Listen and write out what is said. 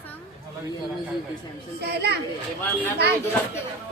Realme GT, Samsung. Shaila.